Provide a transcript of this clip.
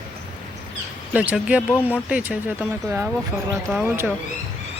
એટલે જગ્યા બહુ મોટી છે. જો તમે કોઈ આવો ફરવા તો આવજો.